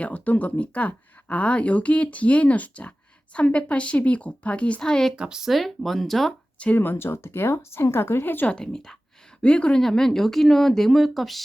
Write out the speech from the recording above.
어떤 겁니까? 아, 여기 뒤에 있는 숫자 382 곱하기 4의 값을 제일 먼저 어떻게 해요? 생각을 해줘야 됩니다. 왜 그러냐면 여기는 네모의 값이